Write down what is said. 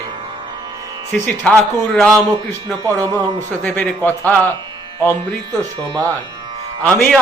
শ্রী শ্রী ঠাকুর রামকৃষ্ণ পরমহংসদেবের কথা অমৃত সমান। আমি।